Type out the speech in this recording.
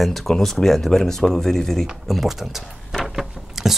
And colonoscopy and barium swallow very very important.